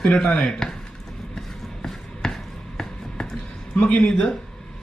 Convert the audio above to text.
പുരട്ടാനായിട്ട്. നമുക്കിനി ഇത്